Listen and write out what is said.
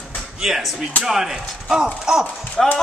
Yes, we got it. Oh, oh.